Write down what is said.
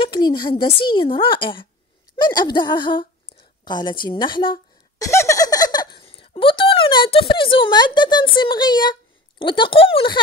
بشكل هندسي رائع، من أبدعها؟ قالت النحلة: بطوننا تفرز مادة صمغية وتقوم.